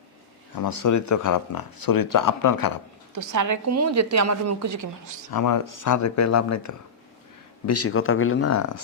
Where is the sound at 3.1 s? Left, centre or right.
Right.